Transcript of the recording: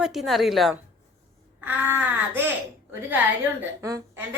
പറ്റിന്നറിയില്ല. ആ, അതെ, ഒരു കാര്യമുണ്ട്. എന്റെ.